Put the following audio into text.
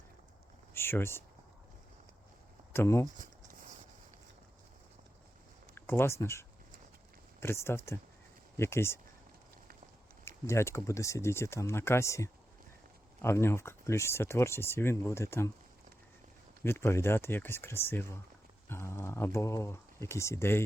щось. Тому класно ж. Представте, якийсь дядько буде сидіти там на касі, а в нього включиться творчість, і він буде там відповідати якось красиво, або якісь ідеї.